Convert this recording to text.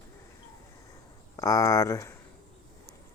আর।